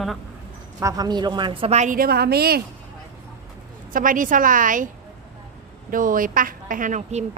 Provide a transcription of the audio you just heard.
เนาะ บ่าวพามีลงมา สบายดีเด้อบ่าวพามี สบายดีสลาย โดยปะไปหาน้องพิมพ์.